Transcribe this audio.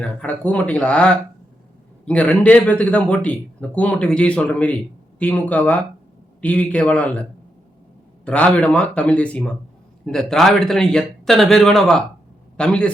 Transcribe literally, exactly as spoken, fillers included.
அட கூமட்டிங்களா? இங்கே ரெண்டே பேத்துக்கு தான் போட்டி. இந்த கூமுட்டை விஜய் சொல்கிற மாரி திமுகவா டிவிகேவாலாம் இல்லை, திராவிடமா தமிழ் தேசியமா. இந்த திராவிடத்தில் நீ எத்தனை பேர் வேணா வா, தமிழ் தேசிய.